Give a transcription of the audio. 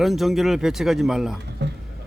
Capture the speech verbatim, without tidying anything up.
다른 종교를 배척하지 말라.